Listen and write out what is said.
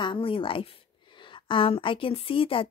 Family life. I can see that.